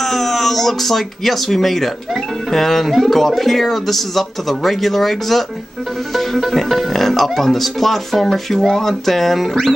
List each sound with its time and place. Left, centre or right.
0.0 s speech: centre